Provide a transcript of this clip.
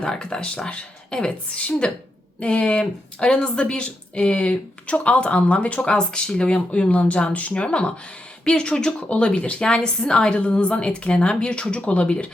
Arkadaşlar. Evet, şimdi aranızda bir çok alt anlam ve çok az kişiyle uyumlanacağını düşünüyorum ama bir çocuk olabilir. Yani sizin ayrılığınızdan etkilenen bir çocuk olabilir.